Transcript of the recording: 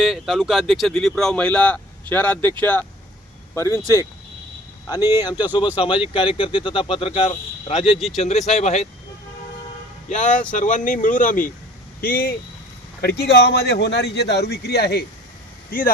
तालुका अध्यक्ष दिलीपराव, महिला शहराध्यक्षा परवीन शेख आणि आमच्यासोबत सामाजिक कार्यकर्ते तथा पत्रकार राजेशजी चंद्रे साहेब आहेत. या सर्वांनी मिळून आम्ही ही खडकी गावामध्ये होणारी जे दारू विक्री आहे ती.